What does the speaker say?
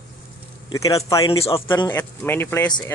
You cannot find this often at many places.